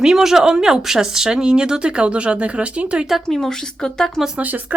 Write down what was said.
Mimo że on miał przestrzeń i nie dotykał do żadnych roślin, to i tak mimo wszystko tak mocno się